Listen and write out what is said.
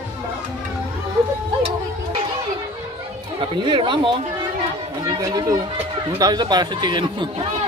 Happy New Year, Mamo. 2022. Pumunta tayo para sa chicken mo.